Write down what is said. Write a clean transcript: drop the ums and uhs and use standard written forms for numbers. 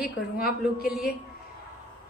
करूँ आप लोग के लिए।